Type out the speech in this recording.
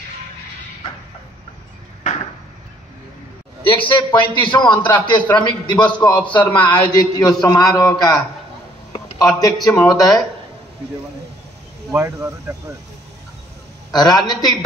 135औं अन्तर्राष्ट्रिय श्रमिक दिवसको अवसरमा आयोजित यो समारोहका अध्यक्ष महोदय, राजनीतिक।